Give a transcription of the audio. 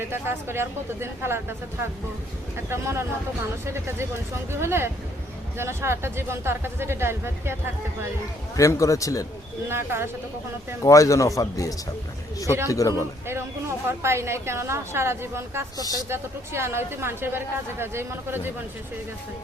এটা কাজ করি আর কতদিন খালার কাছে থাকবো? একটা মনের মতো মানুষের একটা জীবন সঙ্গী হলে যেন সারাটা জীবন তার কাছে যেটা ডাইল ভাত খেয়ে থাকতে পারি। প্রেম করেছিলেন? না, কারোর সাথে কখনো প্রেম। কয়জন অফার দিয়েছে আপনাকে, সত্যি করে বলেন? এরকম কোনো অফার পাই নাই, কেননা সারা জীবন কাজ করতে যতটুকু শিয়ানা হইতে মানুষের বাড়ি কাজে কাজে মনে করে জীবন শেষ হয়ে গেছে।